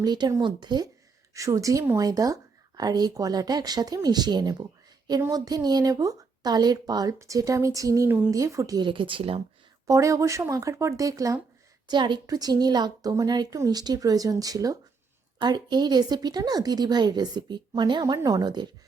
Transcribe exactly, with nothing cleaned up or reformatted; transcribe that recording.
এটার মধ্যে সুজি, ময়দা আর এই কলাটা একসাথে মিশিয়ে নেব। এর মধ্যে নিয়ে নেব তালের পাল্প, যেটা আমি চিনি নুন দিয়ে ফুটিয়ে রেখেছিলাম। পরে অবশ্য মাখার পর দেখলাম যে আরেকটু চিনি লাগতো, মানে আরেকটু মিষ্টির প্রয়োজন ছিল। আর এই রেসিপিটা না দিদিভাইয়ের রেসিপি, মানে আমার ননদের।